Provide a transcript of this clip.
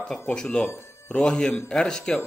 قوشۇلۇپ، روھىم ئەرشكە.